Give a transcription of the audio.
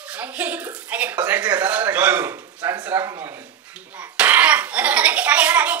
এক জায়গায় দাঁড়া দাঁড়া। জয় গুরু। চাইনিজ রাখুন মানে।